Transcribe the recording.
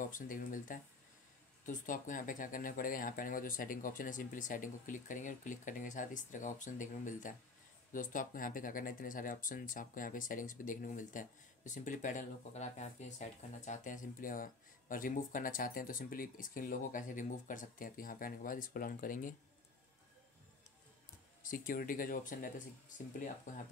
Option देखने को मिलता है। तो दोस्तों आपको यहाँ पे क्या करना पड़ेगा, यहाँ पे आने के बाद जो सेटिंग का ऑप्शन है सिंपली सेटिंग को क्लिक करेंगे और क्लिक करने के साथ इस तरह का ऑप्शन देखने को मिलता है। दोस्तों आपको यहाँ पे क्या करना है, इतने सारे ऑप्शन आपको यहाँ पे सेटिंग्स पे देखने को मिलता है। तो simply pattern lock अगर आप यहाँ पे सेट करना चाहते हैं, सिंपली और रिमूव करना चाहते हैं तो simply screen lock को कैसे रिमूव कर सकते हैं। तो यहाँ पे आने के बाद स्क्रॉल डाउन करेंगे, सिक्योरिटी का जो ऑप्शन रहता है सिंपली आपको यहाँ पे।